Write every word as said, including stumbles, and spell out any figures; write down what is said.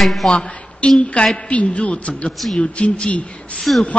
发，应该并入整个自由经济示范。